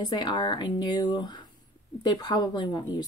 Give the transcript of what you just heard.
As they are, I knew they probably won't use.